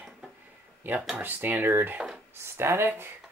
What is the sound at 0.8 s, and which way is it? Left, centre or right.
Speech, right.